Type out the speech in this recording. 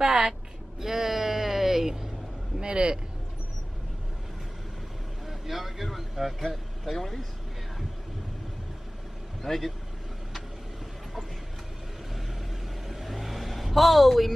Back. Yay! Made it. You have a good one. Can I get one of these? Yeah. Thank you. Holy.